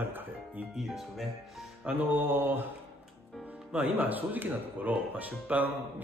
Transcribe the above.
あるカフェ、いいですよね。まあ今正直なところ、出版